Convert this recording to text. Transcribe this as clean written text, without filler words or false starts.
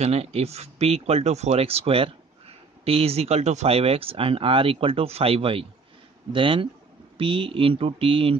If p equal to 4x square, t is equal to 5x and r equal to 5y, then p into t.